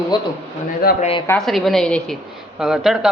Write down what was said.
હતું. અને જો આપણે કાસરી બનાવી નાખી. હવે તડકા.